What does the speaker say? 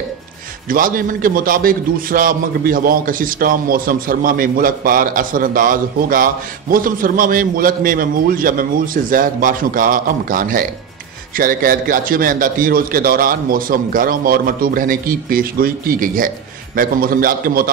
जवाद मेमन के मुताबिक दूसरा मगरबी हवाओं का सिस्टम मौसम सरमा में मुल्क पर असरअंदाज होगा। मौसम सरमा में मुल्क में मामूल या मामूल से ज़्यादा बारिशों का अमकान है। शहर कैद कराची में आइंदा 3 रोज़ के दौरान मौसम गर्म और मरतूब रहने की पेशगोई की गई है। महकमा मौसमियात के मुताबिक।